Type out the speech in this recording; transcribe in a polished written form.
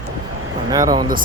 நேரம் வந்து.